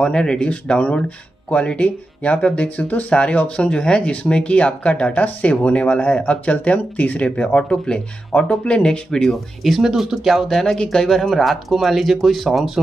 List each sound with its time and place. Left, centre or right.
0.0 s speech: centre
9.6 s speech: centre
10.8 s speech: centre